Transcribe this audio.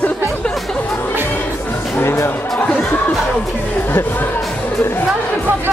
Mais non. Non, je crois pas.